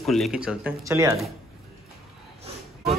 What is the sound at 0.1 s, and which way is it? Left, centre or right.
Speech, centre.